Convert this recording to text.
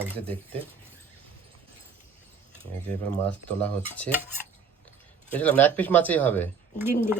লাগছে দেখতে। এই যে এবার মাছ তোলা হচ্ছে, বেশি না, এক পিস মাছই হবে। ডিম দিবে।